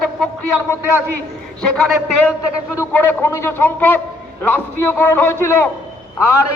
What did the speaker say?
প্রক্রিয়ার মধ্যে আছি, সেখানে তেল থেকে শুরু করে খনিজ সম্পদ রাষ্ট্রীয়করণ হয়েছিল। আর।